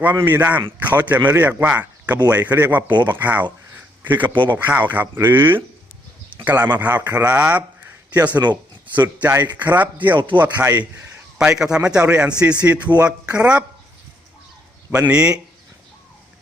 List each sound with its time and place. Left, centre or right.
0.2 s a man's voice: right
11.3 s a man's voice: centre
14.8 s speech: right
15.1 s a man's voice: centre